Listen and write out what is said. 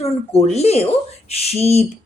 করলেও শিব।